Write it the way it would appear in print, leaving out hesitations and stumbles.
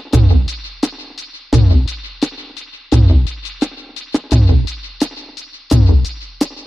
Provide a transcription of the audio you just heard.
(no speech)